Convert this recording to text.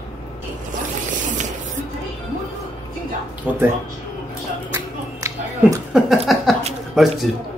어때? 맛있지?